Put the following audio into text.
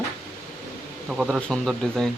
তো কতটা সুন্দর ডিজাইন।